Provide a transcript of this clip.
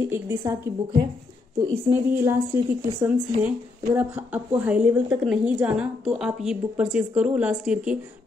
एक दिशा की बुक है, तो इसमें भी लास्ट ईयर के क्वेश्चंस हैं। अगर आपको हाई लेवल तक नहीं जाना तो आप ये बुक परचेज करो, लास्ट ईयर के।